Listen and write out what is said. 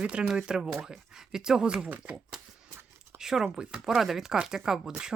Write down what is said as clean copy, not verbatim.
Повітряної тривоги, від цього звуку. Що робити? Порада від карт, яка буде? Що